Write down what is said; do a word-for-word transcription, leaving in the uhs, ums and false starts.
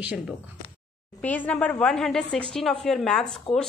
Book. Page number one hundred sixteen of your maths course.